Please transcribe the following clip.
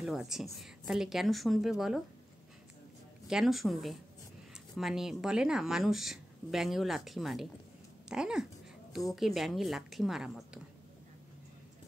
আছে, তাহলে কেন শুনবে বলো? কেন শুনবে? মানে বলে না, মানুষ ব্যাঙেও লাথি মারে, তাই না? তো ওকে ব্যাঙে লাথি মারা মতো।